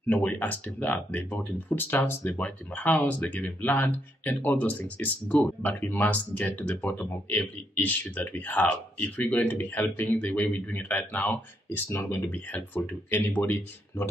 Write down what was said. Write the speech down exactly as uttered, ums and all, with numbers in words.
Nobody asked him that. They bought him foodstuffs, they bought him a house, they gave him land, and all those things. It's good, but we must get to the bottom of every issue that we have. If we're going to be helping the way we're doing it right now, it's not going to be helpful to anybody, not.